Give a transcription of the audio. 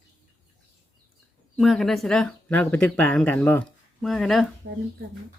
เมื่อกันเด้อสิเด้อ เราก็ไปตึกป่านำกันบ่ เมื่อกันเด้อ ไปน้ำกัน